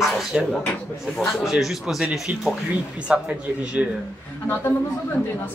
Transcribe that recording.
Essentiel. C'est pour ça. J'ai juste posé les fils pour que lui puisse après diriger. 頭の部分というのは。